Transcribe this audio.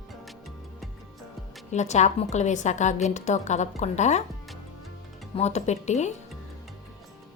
ఇలా చేప ముక్కలు వేసాక గెంటుతో కదపకుండా మూత పెట్టి.